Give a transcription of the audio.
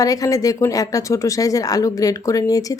আর এখানে দেখুন একটা ছোট সাইজের আলু গ্রেট করে নিয়েছি।